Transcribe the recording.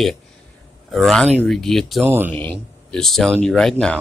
Ronnie Rigatoni is telling you right now.